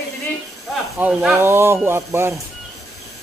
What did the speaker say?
Allahu Akbar.